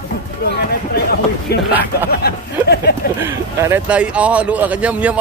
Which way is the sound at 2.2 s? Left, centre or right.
Left.